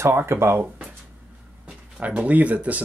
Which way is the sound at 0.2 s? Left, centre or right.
Right.